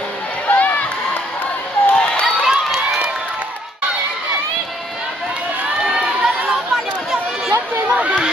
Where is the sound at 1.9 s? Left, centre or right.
Left.